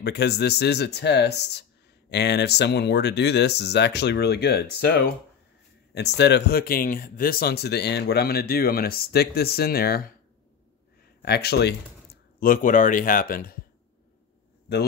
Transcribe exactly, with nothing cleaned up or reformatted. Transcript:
Because this is a test, and if someone were to do this, it's actually really good. So instead of hooking this onto the end, what I'm gonna do, I'm gonna stick this in there. Actually, look what already happened. The